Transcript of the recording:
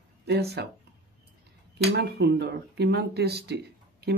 এয়া চাওক, কিমান সুন্দৰ, কিমান টেষ্টি।